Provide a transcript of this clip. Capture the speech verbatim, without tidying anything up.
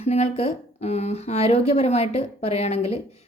നിങ്ങൾക്ക് ആരോഗ്യപരമായിട്ട് പറയുകയാണെങ്കിൽ.